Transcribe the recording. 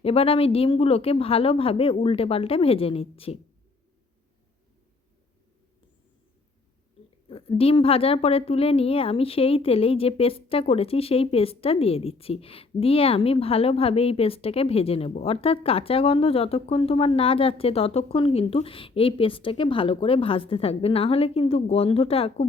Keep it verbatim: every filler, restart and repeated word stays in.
এবার আমি ডিমগুলোকে ভালোভাবে উল্টে পাল্টে ভেজে নিচ্ছি। ডিম ভাজার পরে তুলে নিয়ে আমি সেই তেলেই যে পেস্টটা করেছি সেই পেস্টটা দিয়ে দিচ্ছি। দিয়ে আমি ভালোভাবে এই পেস্টটাকে ভেজে নেব। অর্থাৎ কাঁচা গন্ধ যতক্ষণ তোমার না যাচ্ছে ততক্ষণ কিন্তু এই পেস্টটাকে ভালো করে ভাজতে থাকবে, না হলে কিন্তু গন্ধটা খুব।